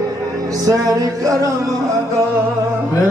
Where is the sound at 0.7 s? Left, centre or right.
Right.